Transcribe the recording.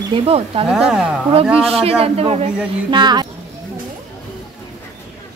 দেবো, তাহলে তো পুরো বিশ্বে জানতে পারবে না।